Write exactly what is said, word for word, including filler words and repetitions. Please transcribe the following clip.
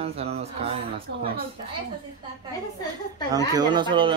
No nos caen las cosas. Aunque uno solo.